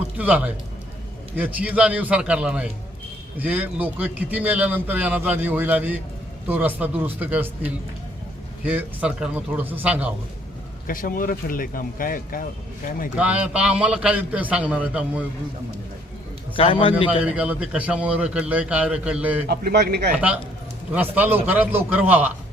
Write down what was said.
मृत्यू झालाय याची जाणीव सरकारला नाही. म्हणजे लोक किती मेल्यानंतर यांना जाणीव होईल आणि तो रस्ता दुरुस्त करतील हे सरकारनं थोडंसं सांगावं. कशामुळे रखडलंय काम? काय काय काय माहिती? काय आता आम्हाला काय ते सांगणार आहे त्यामुळे काय मागणी काय? नागरिकाला ते कशामुळे रखडलंय, काय रखडलंय? आपली मागणी काय? आता रस्ता लवकरात लवकर व्हावा.